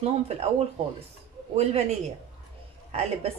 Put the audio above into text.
في الأول خالص، والفانيليا. هقلب بس.